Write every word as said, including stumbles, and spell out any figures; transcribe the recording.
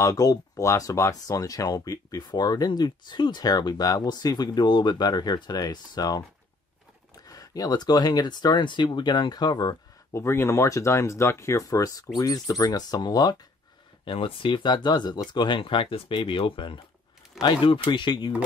Uh, gold blaster boxes on the channel be before. We didn't do too terribly bad. We'll see if we can do a little bit better here today. So, yeah, let's go ahead and get it started and see what we can uncover. We'll bring in the March of Dimes duck here for a squeeze to bring us some luck. And let's see if that does it. Let's go ahead and crack this baby open. I do appreciate you